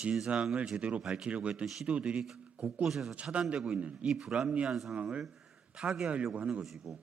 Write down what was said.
진상을 제대로 밝히려고 했던 시도들이 곳곳에서 차단되고 있는 이 불합리한 상황을 타개하려고 하는 것이고.